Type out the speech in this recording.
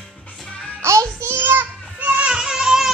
I see you.